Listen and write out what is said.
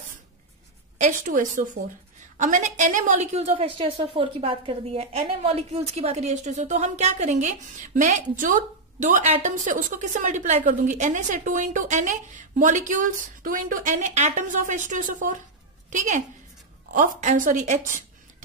H2SO4। अब मैंने Na molecules of H2SO4 की बात कर दी है, Na molecules की बात करी H2SO, तो हम क्या करेंगे, मैं जो दो एटम्स है उसको किससे मल्टीप्लाई कर दूंगी, Na से, 2 into Na molecules, 2 into Na atoms of H2SO4, ठीक है, of sorry H।